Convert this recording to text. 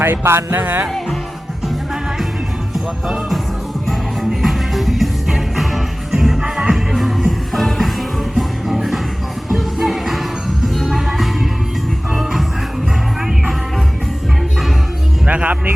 ไทยปันนะฮะ นะครับนี่